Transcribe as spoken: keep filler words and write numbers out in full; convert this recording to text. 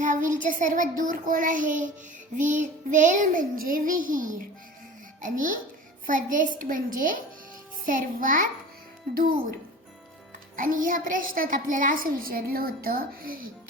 ह्या व्हीलच्या सर्वात दूर कोण आहे? We well म्हणजे विहीर आणि फर्देस्ट म्हणजे सर्वात दूर. आणि ह्या प्रश्नात आपल्याला असं विचारलं होतं.